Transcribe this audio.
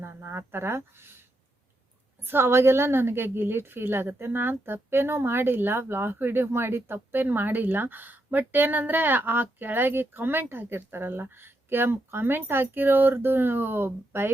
ನಾನು ಆ ಥರ. ಸೊ ಅವಾಗೆಲ್ಲ ನನಗೆ ಗಿಲ್ಟ್ ಫೀಲ್ ಆಗುತ್ತೆ. ನಾನು ತಪ್ಪೇನೋ ಮಾಡಿಲ್ಲ, ವ್ಲಾಗ್ ವಿಡಿಯೋ ಮಾಡಿ ತಪ್ಪೇನು ಮಾಡಿಲ್ಲ. ಬಟ್ ಏನಂದರೆ ಆ ಕೆಳಗೆ ಕಮೆಂಟ್ ಹಾಕಿರ್ತಾರಲ್ಲ, ಕಮೆಂಟ್ ಹಾಕಿರೋರ್ದು.